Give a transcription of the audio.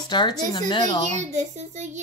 Starts in the middle. This is a year, this is a year.